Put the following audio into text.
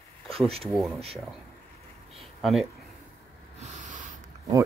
Crushed walnut shell. And it, oh,